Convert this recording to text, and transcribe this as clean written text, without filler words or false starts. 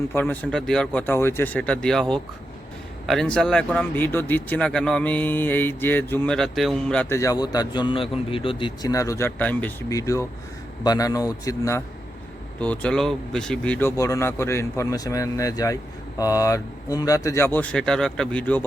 ইনফরমেশনটা দেওয়ার কথা হয়েছে সেটা দেওয়া হোক। আর ইনশাল্লাহ এখন আমি ভিডিও দিচ্ছি না কেন, আমি এই যে জুম্মেরাতে উমরাতে যাব তার জন্য এখন ভিডিও দিচ্ছি না। রোজার টাইম বেশি ভিডিও বানানো উচিত না। তো চলো বেশি ভিডিও বড় না করে ইনফরমেশনে যাই। আর উমরাতে যাব সেটারও একটা ভিডিও।